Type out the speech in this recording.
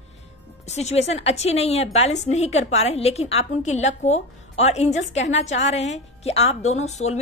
Situation अच्छी नहीं है, बैलेंस नहीं कर पा रहे हैं, लेकिन आप उनकी लक हो और एंजल्स कहना चाह रहे हैं कि आप दोनों सोलमेट।